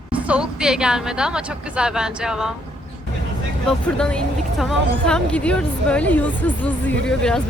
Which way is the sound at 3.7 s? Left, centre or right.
Centre.